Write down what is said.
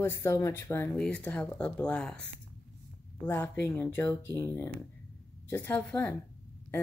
Was so much fun. We used to have a blast, laughing and joking and just have fun.